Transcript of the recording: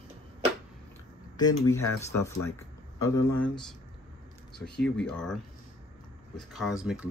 Then we have stuff like other lines. So here we are with Cosmic.